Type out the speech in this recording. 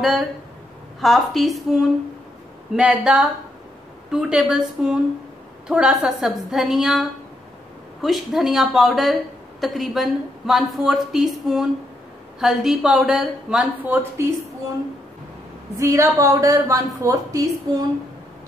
Half teaspoon, मैदा 2 tablespoon, थोड़ा सा सब्ज धनिया, खुश्क धनिया पाउडर तकरीबन 1/4 टीस्पून, हल्दी पाउडर 1/4 टीस्पून, ज़ीरा पाउडर 1/4 टीस्पून।